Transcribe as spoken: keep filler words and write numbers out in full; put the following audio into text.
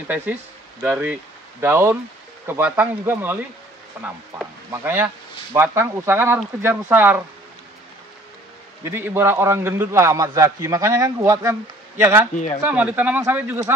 Sintesis dari daun ke batang juga melalui penampang. Makanya batang usahakan harus kejar besar. Jadi ibarat orang gendut lah Ahmad Zaki, makanya kan kuat kan, ya kan? Sama Iya, betul. Di tanaman sawit juga sama.